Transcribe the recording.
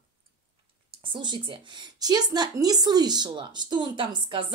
Слушайте, честно, не слышала, что он там сказал.